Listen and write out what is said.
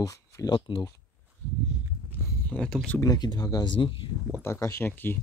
Filhote novo. Nós estamos subindo aqui devagarzinho. Botar a caixinha aqui.